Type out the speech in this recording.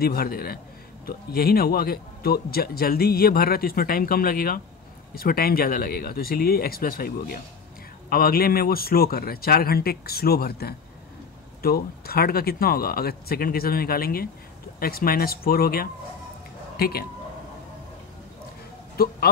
भर दे रहे हैं, तो यही ना हुआ कि तो जल्दी ये भर रहा है तो इसमें टाइम कम लगेगा, इसमें टाइम ज़्यादा लगेगा, तो इसीलिए x plus 5 हो गया। अब अगले में वो स्लो कर रहा है, 4 घंटे स्लो भरते हैं, तो थर्ड का कितना होगा, अगर सेकंड के हिसाब से निकालेंगे तो x minus 4 हो गया, ठीक है। तो अब।